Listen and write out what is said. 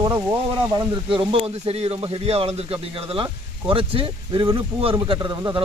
ஓவராக வளர்ந்துருக்கு, ரொம்ப வந்து செடி ரொம்ப ஹெவியாக வளர்ந்துருக்கு அப்படிங்கிறதெல்லாம் குறைச்சி விறுவிறுன்னு பூ அரும்பு கட்டுறதை வந்து அதெல்லாம்.